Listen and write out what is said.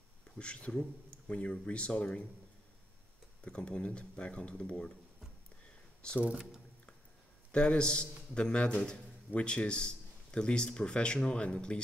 Push through when you're resoldering the component back onto the board. So that is the method which is the least professional and the